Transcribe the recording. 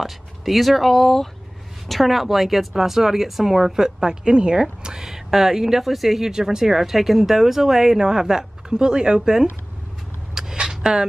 These are all turnout blankets, and I still got to get some more put back in here. You can definitely see a huge difference here. I've taken those away and now I have that completely open.